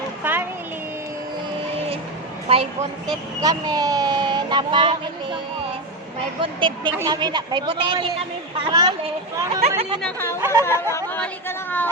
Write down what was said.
Family! May buntit kami na family. May buntit din kami na, may butete kami family. Mali ng hawak. Mali ka ng hawak.